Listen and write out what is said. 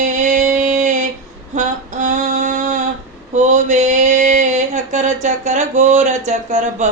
હોવે અકર ચકર ગોર ચકર.